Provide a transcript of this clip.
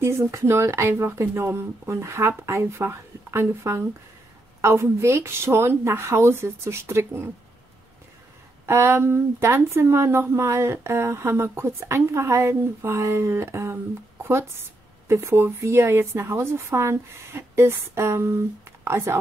Diesen Knoll einfach genommen und habe einfach angefangen, auf dem Weg schon nach Hause zu stricken. Dann sind wir nochmal, haben wir kurz angehalten, weil kurz bevor wir jetzt nach Hause fahren, ist, also